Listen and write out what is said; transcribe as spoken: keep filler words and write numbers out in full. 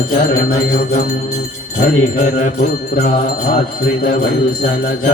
ചരണയുഗം Hariharaputra ആശ്രിതവത്സല.